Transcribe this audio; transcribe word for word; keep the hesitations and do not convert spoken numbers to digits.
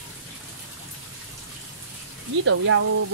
呢度有。